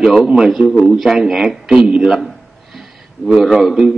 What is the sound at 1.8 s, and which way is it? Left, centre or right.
Speech, right.